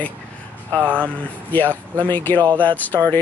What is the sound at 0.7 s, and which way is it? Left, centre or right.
Speech, right.